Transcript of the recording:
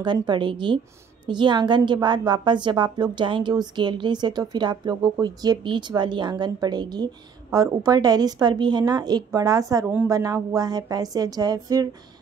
आंगन पड़ेगी। ये आंगन के बाद वापस जब आप लोग जाएंगे उस गैलरी से तो फिर आप लोगों को ये बीच वाली आंगन पड़ेगी। और ऊपर टेरिस पर भी है ना एक बड़ा सा रूम बना हुआ है, पैसेज है। फिर।